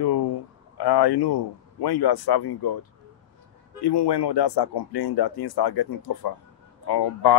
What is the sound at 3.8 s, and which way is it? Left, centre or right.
Speech, left.